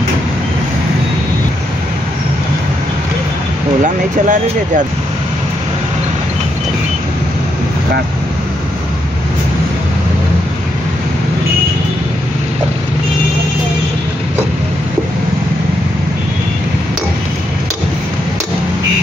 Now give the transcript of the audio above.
ओला नहीं चला रहे रे ज्यादा।